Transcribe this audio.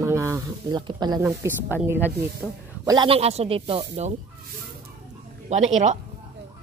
Mga laki pala ng pispan nila dito. Wala nang aso dito, Dong? Wala nang iro?